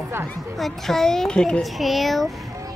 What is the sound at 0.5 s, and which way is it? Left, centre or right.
A child's voice, centre.